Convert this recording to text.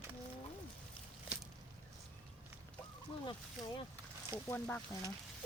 นู่นน่ะไหนอ่ะ โอ้อ้วนบักเลยเนาะ